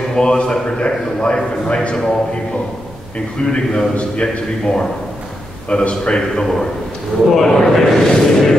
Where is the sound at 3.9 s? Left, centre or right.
Left.